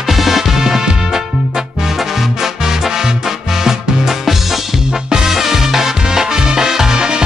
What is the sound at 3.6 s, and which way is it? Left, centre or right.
Music, centre.